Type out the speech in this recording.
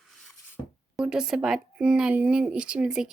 Burada Sabahattin Ali'nin içimizdeki